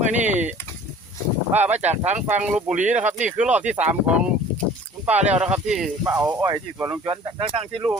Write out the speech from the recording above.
มื่อนี้ ป้ามาจากทางฝั่งลพบุรีนะครับ นี่คือรอบที่3ของคุณป้าแล้วนะครับ ที่มาเอาอ้อยที่สวนลุงชวนทั้งๆที่รู้